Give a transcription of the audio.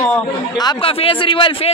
आपका face reveal, face.